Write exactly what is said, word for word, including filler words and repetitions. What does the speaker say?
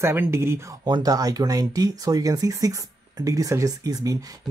Seven degree on the iQOO nine T. So you can see six degrees Celsius is being.